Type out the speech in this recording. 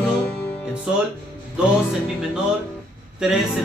1 en sol, 2 en mi menor, 3 en